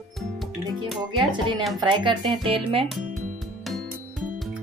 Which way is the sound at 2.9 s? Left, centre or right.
Centre.